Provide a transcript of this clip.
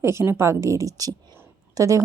এখানে পাক দিয়ে দিচ্ছি। তো দেখুন।